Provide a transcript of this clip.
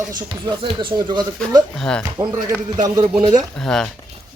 সব কিছু আছে, এটার সঙ্গে যোগাযোগ করলে ফোন রাখে যদি দাম ধরে বনে যায়। হ্যাঁ।